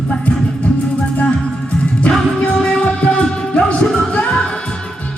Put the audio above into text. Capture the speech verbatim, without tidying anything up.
바타리 간다. 작년에 왔던 영수가.